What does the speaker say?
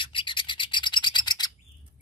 (no speech)